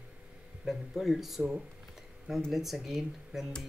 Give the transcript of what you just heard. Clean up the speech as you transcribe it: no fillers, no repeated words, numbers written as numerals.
Done build. So now let's again run the